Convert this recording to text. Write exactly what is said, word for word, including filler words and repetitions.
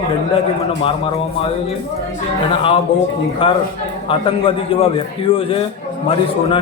દંડાથી મને માર મારવામાં આવ્યો છે અને આ બહુ ખૂંખાર આતંકવાદી જેવા વ્યક્તિઓ છે. મારી સોના.